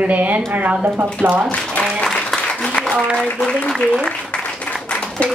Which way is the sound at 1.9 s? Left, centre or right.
Centre.